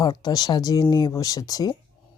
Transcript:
ভর্তা সাজিয়ে নিয়ে বসেছি।